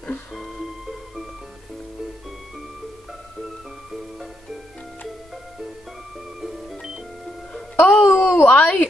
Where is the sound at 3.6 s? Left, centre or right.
Centre.